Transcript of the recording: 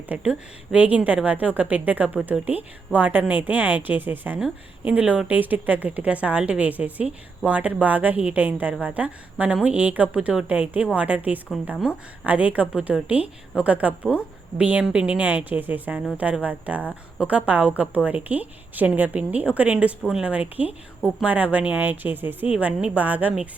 వేగిన తర్వాత ఒక పెద్ద కప్పుతోటి వాటర్ని అయితే యాడ్ చేసేసాను. ఇందులో టేస్ట్కి తగ్గట్టుగా సాల్ట్ వేసేసి వాటర్ బాగా హీట్ అయిన తర్వాత మనము ఏ కప్పుతోటి అయితే వాటర్ తీసుకుంటామో అదే కప్పుతోటి ఒక కప్పు బియ్యం పిండిని యాడ్ చేసేసాను. తర్వాత ఒక పావు కప్పు వరకు శనగపిండి, ఒక 2 స్పూన్ల వరకు ఉప్మా రవ్వని యాడ్ చేసేసి ఇవన్నీ బాగా మిక్స్.